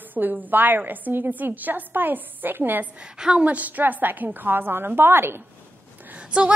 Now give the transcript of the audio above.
Flu virus. And you can see just by a sickness how much stress that can cause on a body. So